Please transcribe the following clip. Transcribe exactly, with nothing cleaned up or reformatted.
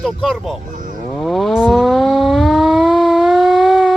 Tą korbą.